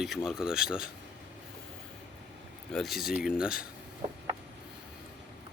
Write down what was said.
Aleyküm arkadaşlar. Herkese iyi günler.